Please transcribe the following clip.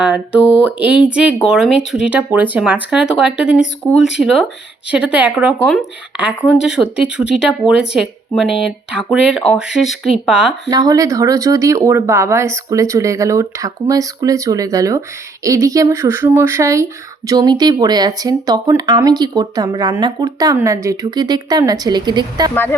তো এই যে গরমের ছুটিটা পড়েছে, মাঝখানে তো কয়েকটা দিন স্কুল ছিল, সেটা তো একরকম, এখন যে সত্যি ছুটিটা পড়েছে মানে ঠাকুরের অশেষ কৃপা। না হলে ধরো যদি ওর বাবা স্কুলে চলে গেল, ওর ঠাকুমা স্কুলে চলে গেল, এইদিকে আমার শ্বশুরমশাই জমিতেই পড়ে আছেন, তখন আমি কি করতাম? রান্না করতাম না জেঠুকে দেখতাম না ছেলেকে দেখতাম? মাঝে।